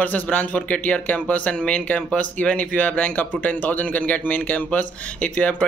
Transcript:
Versus branch for KTR campus and main campus. Even if you have rank up to 10,000, you can get main campus. If you have